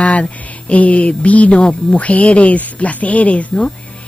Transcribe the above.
vino, mujeres, placeres, ¿no?